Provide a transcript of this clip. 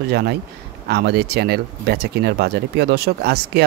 জানাই আমাদের চ্যানেল বেচাকেনার বাজারে। প্রিয় দর্শক, আজকে